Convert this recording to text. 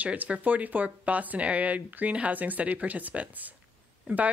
Shirts for 44 Boston area green housing study participants.